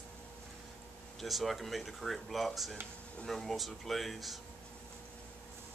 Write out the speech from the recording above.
Just so I can make the correct blocks and remember most of the plays.